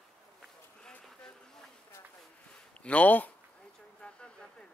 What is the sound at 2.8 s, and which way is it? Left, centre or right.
Speech, left.